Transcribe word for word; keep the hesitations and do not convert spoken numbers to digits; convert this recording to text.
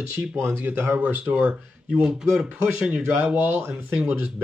The cheap ones you get at the hardware store, you will go to push on your drywall and the thing will just